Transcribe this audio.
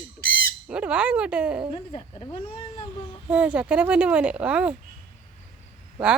ഇങ്ങോട്ട് വാ, ഇങ്ങോട്ട്. ആ ചക്കര പൊന്നു മോനെ, വാ വാ.